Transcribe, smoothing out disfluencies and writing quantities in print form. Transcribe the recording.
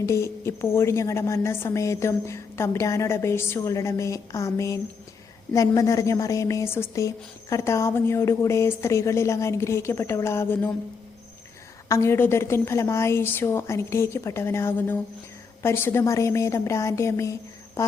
വേണ്ടി ഇപ്പോഴും ഞങ്ങളുടെ മരണസമയത്തും തമ്പുരാനോട് അപേക്ഷിച്ചു കൊള്ളണമേ. ആമേൻ. നന്മ നിറഞ്ഞ മറിയമേ സ്വസ്തി, കർത്താവ് അങ്ങയോടുകൂടെ സ്ത്രീകളിൽ അങ്ങ് അനുഗ്രഹിക്കപ്പെട്ടവളാകുന്നു. അങ്ങയുടെ ഉദരത്തിൻ ഫലമായി ഈശോ അനുഗ്രഹിക്കപ്പെട്ടവനാകുന്നു. പരിശുദ്ധ മറിയമേ തമ്പുരാന്റെ അമ്മേ,